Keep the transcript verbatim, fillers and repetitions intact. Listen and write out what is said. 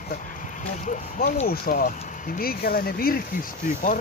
Kun valusaa, niin meikäläinen virkistyy.